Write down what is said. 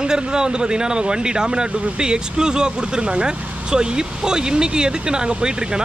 அங்கேருந்து தான் வந்து பார்த்தீங்கன்னா நமக்கு வண்டி டாமினார் 250 எக்ஸ்க்ளூசிவாக கொடுத்துருந்தாங்க. ஸோ இப்போ இன்றைக்கி எதுக்கு நாங்கள் போயிட்டுருக்கேன்னா,